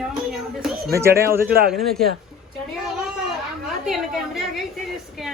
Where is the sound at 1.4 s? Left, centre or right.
Right.